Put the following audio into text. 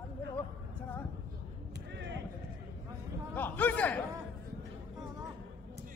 둘, 셋!